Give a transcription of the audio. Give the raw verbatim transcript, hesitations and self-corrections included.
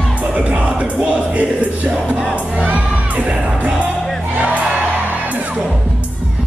But the God that was, is, and shall come. Is that our God? Let's go.